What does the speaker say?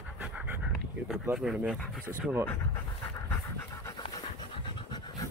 Get a bit of blood around her mouth. What's it smell like?